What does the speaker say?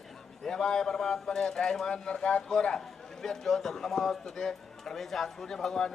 దేవాయ పరమాత్మనే త్రాహిమాన్ నరకాత్ ఘోర దివ్య జ్యోతిర్నమోస్తుతే. ఇక్కడ వేసి ఆ సూర్య భగవాన్.